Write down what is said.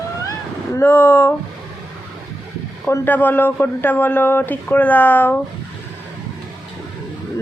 No, কোনটা বলো, কোনটা বলো, ঠিক করে দাও।